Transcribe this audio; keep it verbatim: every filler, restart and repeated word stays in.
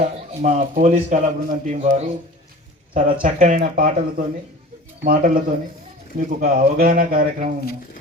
మా పోలీస్ కళా బృందం టీం వారు చాలా చక్కనైన పాటలతోని, మాటలతోని మీకు ఒక అవగాహన కార్యక్రమం.